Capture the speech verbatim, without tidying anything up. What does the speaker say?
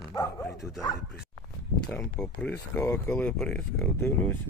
Ну, добре, йду далі прискати. Там поприскав, а коли прискав, дивлюся.